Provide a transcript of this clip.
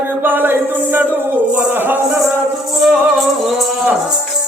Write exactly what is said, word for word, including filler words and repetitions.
పాలైతున్నాడు వరహాల రాజు.